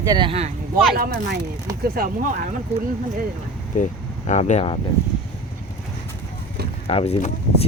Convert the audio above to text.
จะได้หายบ่เราใหม่ๆ มันคือเสาหมู่เฮาอาบมันคุ้นมันได้หน่อย เด้ อาบแล้ว อาบแล้ว อาบสิ